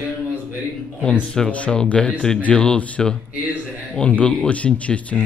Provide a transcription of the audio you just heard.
Он совершал гаятри, делал все. Он был очень честен.